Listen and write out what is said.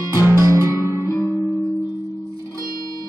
(no speech)